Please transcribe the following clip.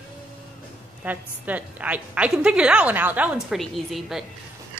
That's that. I can figure that one out. That one's pretty easy, but.